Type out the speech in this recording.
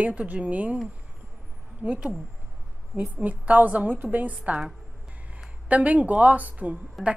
Dentro de mim, me causa muito bem-estar. Também gosto.